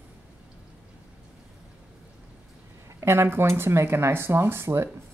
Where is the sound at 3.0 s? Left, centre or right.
Right.